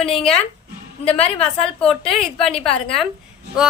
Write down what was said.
நீங்கள் இந்த மாதிரி மசால் போட்டு இது பண்ணி பாருங்கள்.